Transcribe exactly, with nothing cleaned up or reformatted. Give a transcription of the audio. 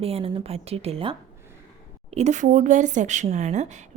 ചെയ്യാനൊന്നും പറ്റിയിട്ടില്ല. ഇത് ഫുഡ് വെയർ സെക്ഷനാണ്.